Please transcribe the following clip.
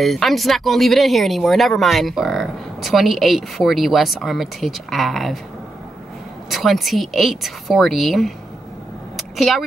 I'm just not gonna leave it in here anymore. Never mind. 2840 West Armitage Ave. 2840. Can y'all